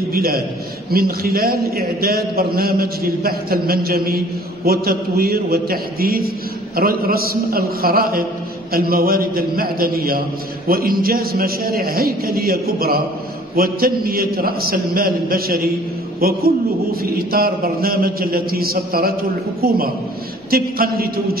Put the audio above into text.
البلاد من خلال إعداد برنامج للبحث المنجمي وتطوير وتحديث رسم الخرائط الموارد المعدنية وإنجاز مشاريع هيكلية كبرى وتنمية رأس المال البشري، وكله في إطار برنامج التي سطرته الحكومة طبقا لتوجيه.